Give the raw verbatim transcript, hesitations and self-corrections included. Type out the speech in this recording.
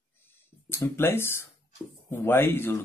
Implies y is equal.